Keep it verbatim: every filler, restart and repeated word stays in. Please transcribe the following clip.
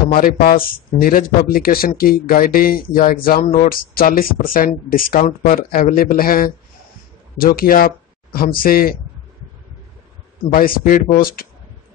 हमारे पास नीरज पब्लिकेशन की गाइडें या एग्ज़ाम नोट्स चालीस परसेंट डिस्काउंट पर अवेलेबल हैं, जो कि आप हमसे by speed post.